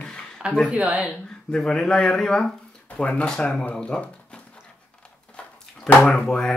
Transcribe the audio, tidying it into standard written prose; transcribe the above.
Ha cogido a él. De ponerlo ahí arriba, pues no sabemos el autor. Pero bueno, pues.